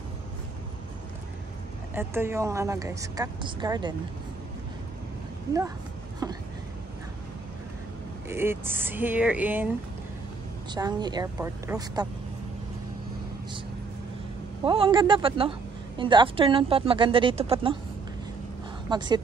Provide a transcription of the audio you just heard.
Ito yung ano guys, cactus garden. No. It's here in Changi Airport rooftop. Wow, ang ganda pat, no? In the afternoon pat, maganda dito pat, no? Mag-sit.